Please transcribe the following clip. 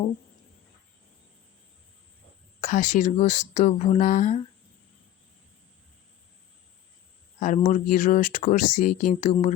খাসির গোস্ত ভুনা আর মুরগির রোস্ট করছি, কিন্তু।